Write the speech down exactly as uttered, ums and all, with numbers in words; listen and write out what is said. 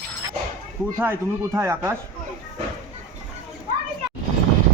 কোথায় তুমি, কোথায় আকাশ?